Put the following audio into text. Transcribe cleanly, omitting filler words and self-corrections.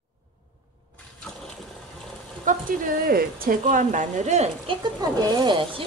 껍질을 제거한 마늘은 깨끗하게